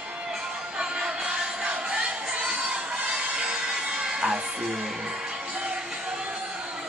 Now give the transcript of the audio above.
Asik.